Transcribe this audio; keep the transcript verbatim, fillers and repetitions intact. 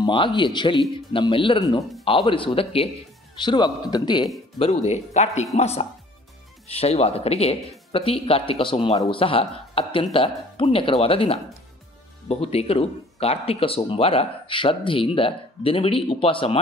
ಮಾಗಿಯ ಚಳಿ ನಮ್ಮೆಲ್ಲರನ್ನು ಆವರಿಸುವುದಕ್ಕೆ ಶುರುವಾಗುತ್ತಿದ್ದಂತೆಯೇ ಬರುವುದೇ ಕಾರ್ತೀಕ ಮಾಸ. ಶೈವಾಧಕರಿಗೆ ಪ್ರತಿ ಕಾರ್ತಿಕ ಸೋಮವಾರವೂ ಸಹ ಅತ್ಯಂತ ಪುಣ್ಯಕರವಾದ ದಿನ. ಬಹುತೇಕರು ಕಾರ್ತಿಕ ಸೋಮವಾರ ಶ್ರದ್ಧೆಯಿಂದ ದಿನವಿಡೀ ಉಪವಾಸ.